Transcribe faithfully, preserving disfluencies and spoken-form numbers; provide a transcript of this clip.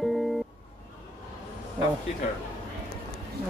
Have heater.